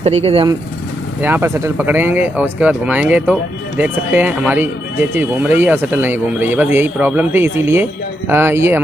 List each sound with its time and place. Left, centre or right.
0.0 s speech: right
1.2 s speech: centre